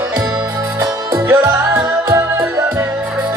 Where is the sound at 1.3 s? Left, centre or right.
Right.